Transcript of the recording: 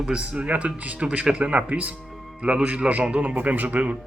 Ja to dziś tu wyświetlę napis dla ludzi, dla rządu, no bo wiem, że wy